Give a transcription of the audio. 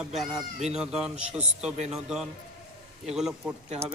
বিনোদন, সুস্থ বিনোদন এগুলো করতে হবে।